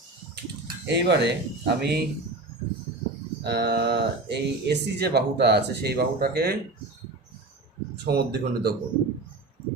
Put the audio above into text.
এইবারে আমি এই এসি যে বাহুটা আছে সেই বাহুটাকে সমদ্বিখণ্ডিত করব।